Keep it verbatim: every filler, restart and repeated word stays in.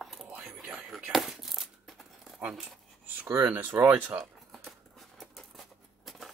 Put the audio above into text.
Oh, here we go, here we go. I'm screwing this right up.